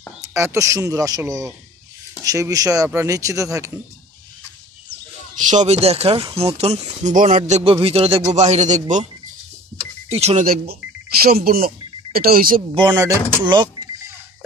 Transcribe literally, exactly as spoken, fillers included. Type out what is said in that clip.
এত সুন্দর আসলে, সেই বিষয়ে আপনারা নিশ্চিত থাকেন। সবই দেখার মতন। বনাট দেখবো, ভিতরে দেখবো, বাহিরে দেখবো, পিছনে দেখবো, সম্পূর্ণ। এটা হইছে বনাটের লক।